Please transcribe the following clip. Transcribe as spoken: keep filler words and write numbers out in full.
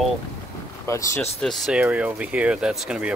But it's just this area over here that's gonna be a